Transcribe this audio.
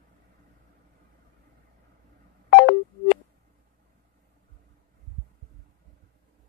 (no speech)